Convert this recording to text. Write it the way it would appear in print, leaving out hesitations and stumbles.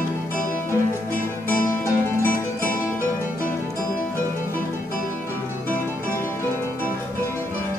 (no speech)